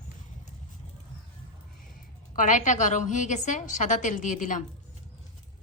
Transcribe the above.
কড়াইটা গরম হয়ে গেছে, সাদা তেল দিয়ে দিলাম।